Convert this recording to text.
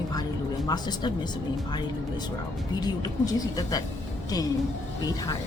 ဘာတွေလိုလဲ၊ master တက်မယ်ဆိုရင်ဘာတွေလိုလဲဆိုတာကိုဗီဒီယိုတစ်ခုချင်းစီသက်သက်တင်ပေးထားတယ်။